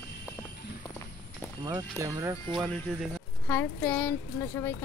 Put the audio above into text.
তোমার ক্যামেরার কোয়ালিটি দেখে। হাই ফ্রেন্ড, তোমরা সবাই।